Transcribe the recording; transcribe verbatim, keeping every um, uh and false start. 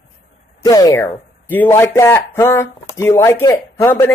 There. Do you like that, huh? Do you like it, huh, Banana?